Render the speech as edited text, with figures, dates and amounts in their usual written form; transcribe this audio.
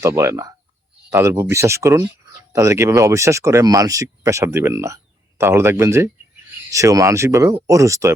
বলে না। তাদের উপর বিশ্বাস করুন, তাদেরকে এভাবে অবিশ্বাস করে মানসিক প্রেশার দিবেন না, তাহলে দেখবেন যে সেও মানসিকভাবে অসুস্থ হয়ে।